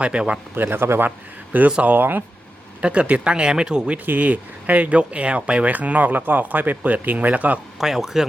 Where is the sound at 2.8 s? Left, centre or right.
Centre.